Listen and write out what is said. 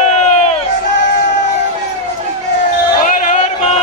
हर हर.